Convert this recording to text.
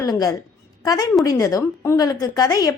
சொல்லுங்கள். கதை முடிந்ததும் உங்களுக்கு கதை.